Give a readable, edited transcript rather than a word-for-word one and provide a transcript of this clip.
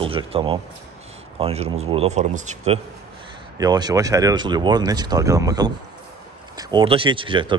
Olacak, tamam. Panjurumuz burada, farımız çıktı. Yavaş yavaş her yer açılıyor. Bu arada ne çıktı arkadan bakalım. Orada şey çıkacak tabii.